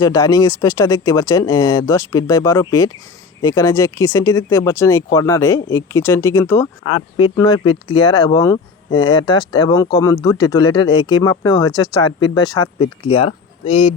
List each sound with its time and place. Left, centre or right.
0.0 s speech: centre